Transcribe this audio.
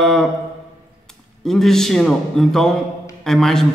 Intestino, então, é mais.